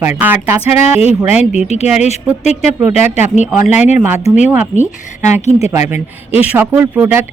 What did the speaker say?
আর তাছাড়া এই হোরাইন বিউটি কেয়ারের প্রত্যেকটা প্রোডাক্ট আপনি অনলাইনের মাধ্যমেও আপনি কিনতে পারবেন। এই সকল প্রোডাক্ট।